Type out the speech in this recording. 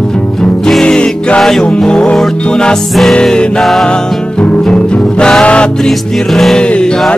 que caiu morto na cena da triste realidade.